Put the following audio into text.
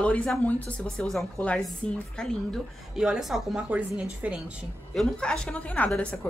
Valoriza muito se você usar um colarzinho, fica lindo. E olha só como a corzinha é diferente. Eu nunca, acho que eu não tenho nada dessa cor.